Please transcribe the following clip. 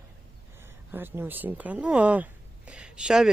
Гарнюсінька. Ну, а щавель.